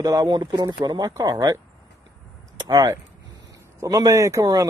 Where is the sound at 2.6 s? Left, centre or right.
Right.